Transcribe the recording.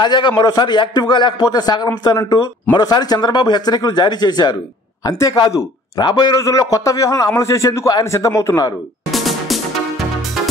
తాజాగా మరోసారి యాక్టివ్గా లేకపోతే సాగనంపుతానంటూ మరోసారి చంద్రబాబు హెచ్చరికలు జారీ చేశారు. అంతేకాదు, రాబోయే రోజుల్లో కొత్త వ్యూహాలను అమలు చేసేందుకు ఆయన సిద్ధమవుతున్నారు.